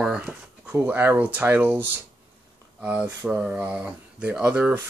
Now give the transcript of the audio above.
More cool Arrow titles for their other